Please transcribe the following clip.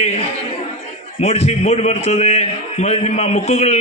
ಮೂಡಿ ಬರ್ತದೆ. ನಿಮ್ಮ ಮುಖಗಳಲ್ಲಿ.